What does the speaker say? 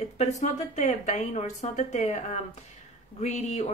But it's not that they're vain, or it's not that they're greedy, or